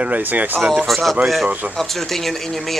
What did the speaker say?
En racing accident i första böj så. Absolut ingen.